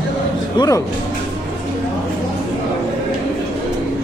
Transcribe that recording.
Siguro.